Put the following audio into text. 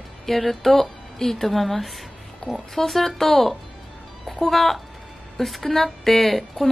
やるといいと思います。こう、そうするとここが薄くなって、この